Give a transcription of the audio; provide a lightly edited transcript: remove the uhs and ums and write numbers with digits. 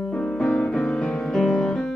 (no speech)